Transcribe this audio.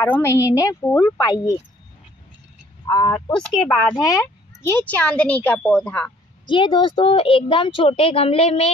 महीने फूल पाइए। और उसके बाद है ये चांदनी का पौधा। ये दोस्तों एकदम छोटे गमले में।